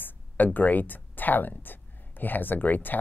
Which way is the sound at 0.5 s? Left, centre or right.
Left.